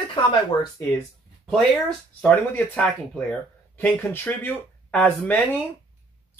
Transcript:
The combat works is players, starting with the attacking player, can contribute as many